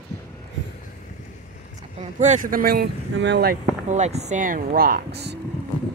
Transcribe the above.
I'm pretty sure I mean like sand rocks.